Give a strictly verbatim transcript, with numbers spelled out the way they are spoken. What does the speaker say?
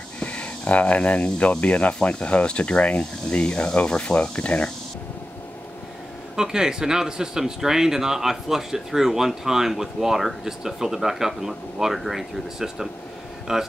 Uh, and then there'll be enough length of hose to drain the uh, overflow container. Okay, so now the system's drained, and I, I flushed it through one time with water, just to filled it back up and let the water drain through the system. Uh, it's